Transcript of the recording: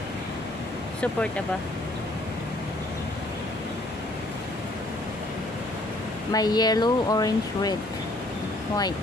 Support ba? May yellow, orange, red, white.